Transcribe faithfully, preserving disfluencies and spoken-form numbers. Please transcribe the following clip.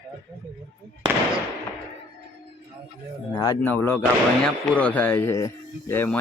અને આજનો વ્લોગ આપણો અહીંયા પૂરો થાય છે. જય.